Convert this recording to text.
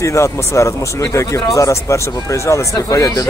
Атмосфера, тому що люди, які зараз вперше поприїжджали, собі ходять,